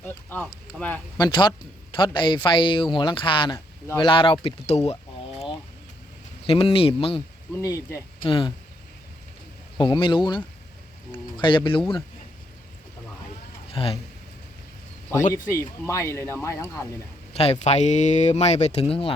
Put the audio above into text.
เอออ้าวทำไม มันช็อตไอ้ไฟหัวหลังคาน่ะ เหรอ เวลาเราปิดประตูอ่ะ อ๋อ นี่มันหนีบมั้ง มันหนีบจ้ะ เออ ผมก็ไม่รู้นะ ใครจะไปรู้นะ อันตราย ใช่ ไฟ ผมก็ 24ไหม้เลยนะไหม้ทั้งคันเลยนะ ใช่ไฟไหม้ไปถึงข้างหลัง